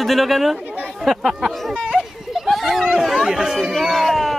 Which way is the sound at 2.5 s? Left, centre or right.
Centre.